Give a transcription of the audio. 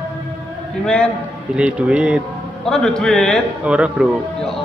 Pimen, Pilih duit. Ora duwe duit. Ora, Bro. Ya.